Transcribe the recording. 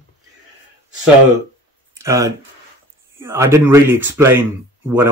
So I didn't really explain what I